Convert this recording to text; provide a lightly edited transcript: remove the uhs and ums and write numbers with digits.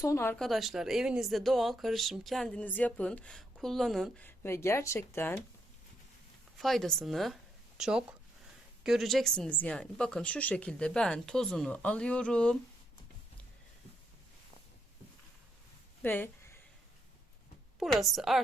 Son arkadaşlar, evinizde doğal karışım kendiniz yapın, kullanın ve gerçekten faydasını çok göreceksiniz yani. Bakın şu şekilde ben tozunu alıyorum ve burası artık.